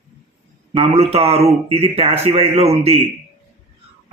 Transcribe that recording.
నములుతారు. ఇది ప్యాసివైజ్లో ఉంది.